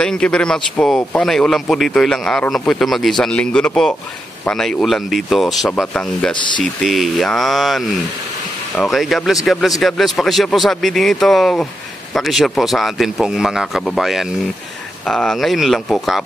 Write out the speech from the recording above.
Thank you very much po. Panay ulan po dito. Ilang araw na po ito, mag-isang linggo na po. Panay ulan dito sa Batangas City. Yan. Okay, God bless, God bless, God bless. Pakishare po sa video ito. Pakishare po sa atin pong mga kababayan. Ngayon lang po.